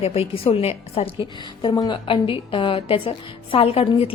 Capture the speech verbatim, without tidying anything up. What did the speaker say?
बऱ्यापैकी सोलण्यासारखी. तर मग अंडी त्याचं साल काढून घेतलं.